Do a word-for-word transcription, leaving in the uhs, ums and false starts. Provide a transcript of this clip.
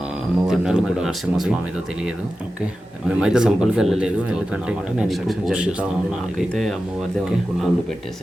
అమ్మవారి కూడా నరసింహస్వామిదో తెలియదు. ఓకే, మేమైతే లోపలికి వెళ్ళలేదు, ఎందుకంటే నేను ఇప్పుడు పోస్ట్ చేస్తూ ఉంది. నాకైతే అమ్మవారిదే అనుకున్నాను. పెట్టేసి.